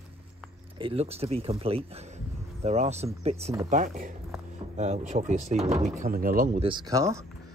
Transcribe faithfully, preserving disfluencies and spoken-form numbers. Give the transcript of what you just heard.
It looks to be complete. There are some bits in the back, uh, which obviously will be coming along with this car.